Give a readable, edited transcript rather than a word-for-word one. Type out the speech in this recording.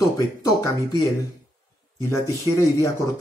tope toca mi piel y la tijera iría cortando.